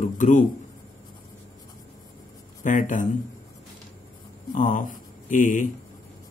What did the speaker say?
Group pattern of A.